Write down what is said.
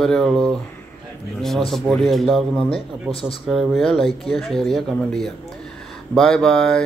വരെയുള്ളൂ. ഞങ്ങളെ സപ്പോർട്ട് ചെയ്യുക. എല്ലാവർക്കും നന്ദി. അപ്പോൾ സബ്സ്ക്രൈബ് ചെയ്യുക, ലൈക്ക് ചെയ്യുക, ഷെയർ ചെയ്യുക, കമൻറ്റ് ചെയ്യുക. Bye bye.